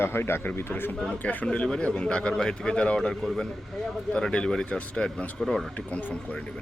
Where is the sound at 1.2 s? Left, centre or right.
Left.